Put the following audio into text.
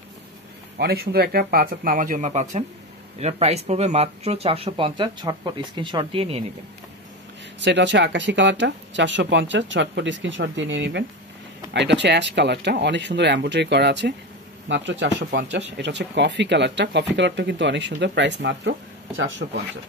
অনেক সুন্দর একটা 5 হাত নামাজি ওড়না পাচ্ছেন। এটার প্রাইস পড়বে মাত্র 450। ঝটপট স্ক্রিনশট দিয়ে নিয়ে নেবেন। সেটা হচ্ছে আকাশি কালারটা, 450, ঝটপট স্ক্রিনশট দিয়ে নিয়ে নেবেন। আর এটা হচ্ছে অ্যাশ কালারটা, অনেক সুন্দর এমব্রয়ডারি করা আছে, মাত্র 450। এটা হচ্ছে কফি কালারটা, কফি কালারটা কিন্তু অনেক সুন্দর, প্রাইস মাত্র 450।